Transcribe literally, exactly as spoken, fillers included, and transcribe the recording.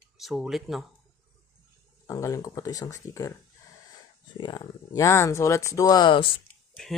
Sulit, no? Tanggalin ko pa to isang sticker. So, yan. Yan. So, let's do a spin.